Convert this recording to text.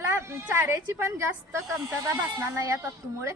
चाऱ्याची पण जास्त कमतरता भासणार नाही या तत्तूमुळे.